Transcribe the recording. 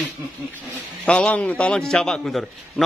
Tolong, tolong dijawab, Pak Guntur.